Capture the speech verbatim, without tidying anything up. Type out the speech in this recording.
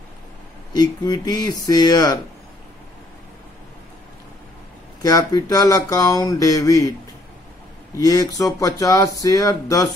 Equity share capital account debit, ये एक सौ पचास शेयर दस।